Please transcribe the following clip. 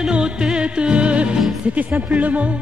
Nos têtes, c'était simplement.